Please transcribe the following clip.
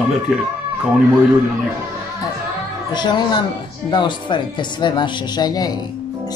Zamerke kao oni moji ljudi na njih. Želim vam da ostvarite sve vaše želje i